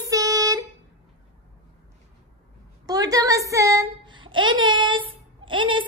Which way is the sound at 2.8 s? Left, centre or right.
Centre.